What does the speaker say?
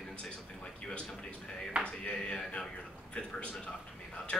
And say something like U.S. companies pay, and they say, yeah, I know, you're the fifth person to talk to me about